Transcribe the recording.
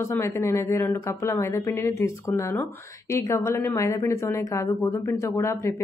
కోసం అయితే నేనైతే 2 కప్పుల మైదాపిండిని తీసుకున్నాను. ఈ గవ్వలని మైదాపిండితోనే కాదు, గోధుమ పిండితో కూడా ప్రిపేర్.